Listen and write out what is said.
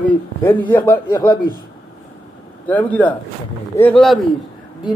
হে নিজে একবার একলা বিষ। তেরাবি কিরা? একলা বিষ।